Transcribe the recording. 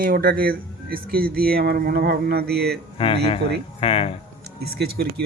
ওটাকে স্কেচ দিয়ে আমার মনোভাবনা দিয়ে করি, স্কেচ করি।